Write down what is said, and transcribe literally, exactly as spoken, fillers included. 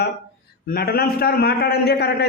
నటనం star మాట్లాడిందే correct.